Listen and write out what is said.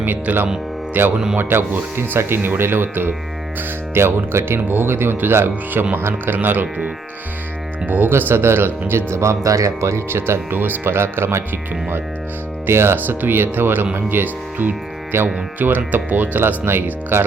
मी तुला त्याहून मोठ्या गोष्टींसाठी निवडलेलं होतं. त्याहून कठीण भोग देऊन तुझं आयुष्य महान करणार होतो. भोग सदर म्हणजे जबाबदाऱ्या, परीक्षेचा डोस, पराक्रमाची किंमत. ते असं तू येथवर म्हणजेच तू त्या उंचीपर्यंत पोहोचलाच नाही. कारण.